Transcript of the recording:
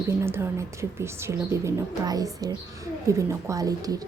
বিভিন্ন ধরনের three piece ছিল, বিভিন্ন প্রাইসের, বিভিন্ন কোয়ালিটির।